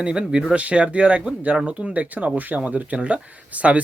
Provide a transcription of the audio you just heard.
নেবেন, ভিডিওটা শেয়ার দিয়ে রাখবেন। যারা নতুন দেখছেন অবশ্যই আমাদের চ্যানেলটা।